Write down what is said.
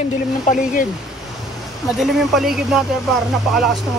Dilim ng paligid. Madilim yung paligid natin, par. Napakalakas ng